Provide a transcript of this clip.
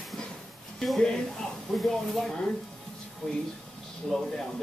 And up. We going right. Turn, squeeze, slow down.